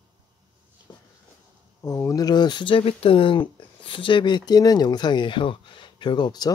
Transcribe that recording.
오늘은 수제비 띄는 영상이에요. 별거 없죠?